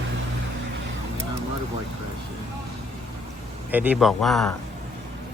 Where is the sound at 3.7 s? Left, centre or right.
Centre.